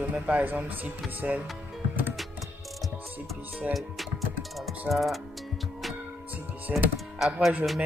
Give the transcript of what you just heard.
Je mets par exemple 6 pixels, 6 pixels, comme ça, 6 pixels. Après, je mets